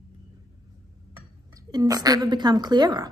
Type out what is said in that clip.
And it's never become clearer.